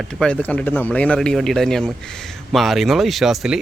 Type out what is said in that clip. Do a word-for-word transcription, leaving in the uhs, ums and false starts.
Battery പഴയത് കണ്ടിട്ട് നമ്മളിങ്ങനെ റെഡി വണ്ടിയുടെ തന്നെയാണ് മാറി എന്നുള്ള വിശ്വാസത്തിൽ.